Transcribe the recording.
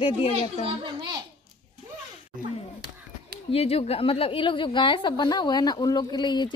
दे दिया जाता है। ये जो मतलब ये लोग जो गाय सब बना हुआ है ना, उन लोग के लिए ये।